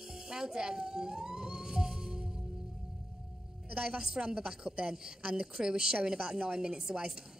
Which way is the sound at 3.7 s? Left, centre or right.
Right.